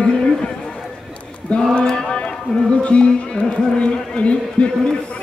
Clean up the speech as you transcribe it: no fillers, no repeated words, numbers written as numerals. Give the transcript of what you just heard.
Dále rozhodčí referee Piotr.